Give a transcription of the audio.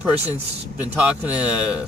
Person's been talking to